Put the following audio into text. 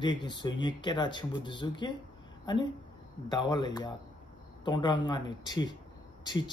འདྲས་ཀྱི་བཟོ་མཁན་སྐད་གྲགས་ཆེན་པོ་འདི་ཚོ་གིས་ཨ་ནི་ཟླ་བ་ལ་ཡ་5000ནས་ཁྲི། ཁྲི།